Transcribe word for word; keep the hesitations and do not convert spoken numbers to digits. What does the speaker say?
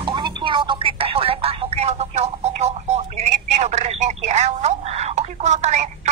ومني كينوضوا كيطيحوا ولا طاحوا كينوضوا كيوقفوا كيوقفوا باليدين وبالرجلين كيعاونوا وكيكونوا طالعين.